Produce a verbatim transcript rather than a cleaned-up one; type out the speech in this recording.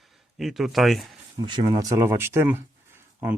I tutaj musimy nacelować tym. On